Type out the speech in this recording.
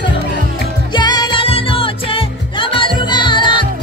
Llega la noche, la madrugada.